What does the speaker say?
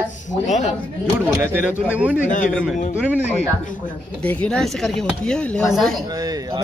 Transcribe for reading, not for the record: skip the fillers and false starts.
झूठ बोला है तेरे, तूने मूवी नहीं देखी थिएटर में? तूने भी नहीं देखी? देखी ना, ऐसे करके होती है, ले।